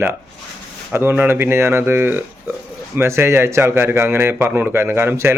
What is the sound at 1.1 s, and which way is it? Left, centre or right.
A man's voice, right.